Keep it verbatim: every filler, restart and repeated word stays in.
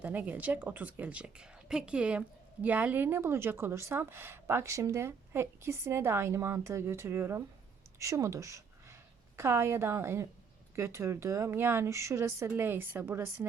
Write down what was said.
Ne gelecek? otuz gelecek. Peki yerlerini bulacak olursam bak şimdi ikisine de aynı mantığı götürüyorum. Şu mudur? K'ya da götürdüm. Yani şurası L ise burası ne?